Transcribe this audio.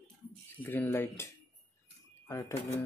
Green light, আর একটা green.